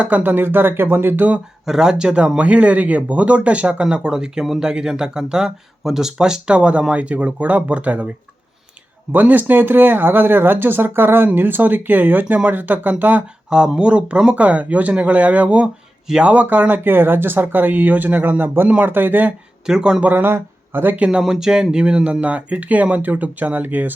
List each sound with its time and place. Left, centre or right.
0.0 s speech: right
1.6 s speech: centre; by 8.1 s right
9.1 s speech: right
13.5 s speech: centre; by 19.3 s right
19.6 s speech: centre
20.0 s speech: right
20.2 s speech: right
21.1 s speech: centre; by 23.9 s right